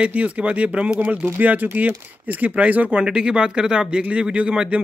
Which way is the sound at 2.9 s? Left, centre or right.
Right.